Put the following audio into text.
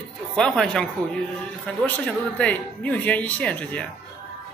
环环相扣，就是很多事情都是在命悬一线之间。